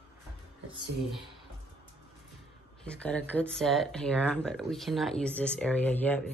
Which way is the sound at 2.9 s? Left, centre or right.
Centre.